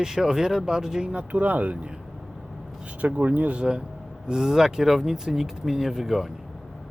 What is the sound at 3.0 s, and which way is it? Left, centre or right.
Speech, right.